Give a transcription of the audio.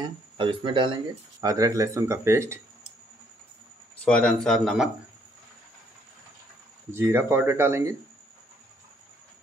अब इसमें डालेंगे अदरक लहसुन का पेस्ट, स्वाद अनुसार नमक, जीरा पाउडर डालेंगे।